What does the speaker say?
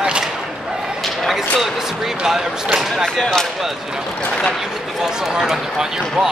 I can still disagree, but I respect the fact that I thought it was, you know. I thought you hit the ball so hard on your ball.